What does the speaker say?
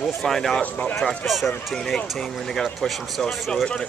We'll find out about practice 17, 18 when they got to push themselves through it.